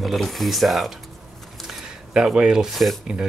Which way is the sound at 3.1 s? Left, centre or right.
Centre.